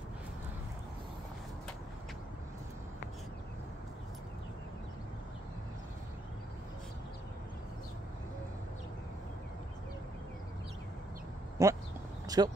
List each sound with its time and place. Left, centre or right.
11.6 s speech: centre